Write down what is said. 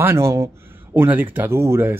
Ah, no, una dictadura.